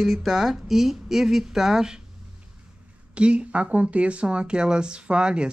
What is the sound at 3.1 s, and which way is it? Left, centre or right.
Speech, right.